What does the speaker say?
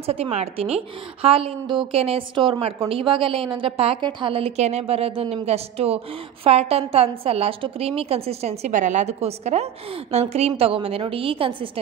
ಸತಿ ಮಾಡ್ತೀನಿ ಹಾಲಿಂದು ಕೆನೆ ಸ್ಟೋರ್ ಮಾಡ್ಕೊಂಡು. ಇವಾಗೆಲ್ಲ ಏನಂದರೆ ಪ್ಯಾಕೆಟ್ ಹಾಲಲ್ಲಿ ಕೆನೆ ಬರೋದು ನಿಮ್ಗೆ ಅಷ್ಟು ಫ್ಯಾಟ್ ಅಂತ ಅನಿಸಲ್ಲ, ಅಷ್ಟು ಕ್ರೀಮಿ ಕನ್ಸಿಸ್ಟೆನ್ಸಿ ಬರಲ್ಲ. ಅದಕ್ಕೋಸ್ಕರ ನಾನು ಕ್ರೀಮ್ ತೊಗೊಂಬಂದೆ ನೋಡಿ. ಈ ಕನ್ಸಿಸ್ಟೆನ್ಸಿ.